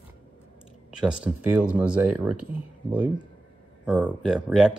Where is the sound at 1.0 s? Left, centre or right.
Centre.